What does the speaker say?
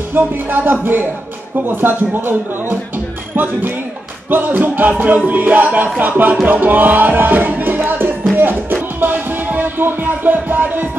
Não tem nada a ver com gostar de rola ou não. Pode vir, cola junto. As meus viadas, sapatão, bora. Quem vier descer, mas invento minhas verdades.